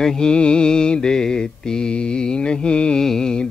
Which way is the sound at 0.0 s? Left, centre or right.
Centre.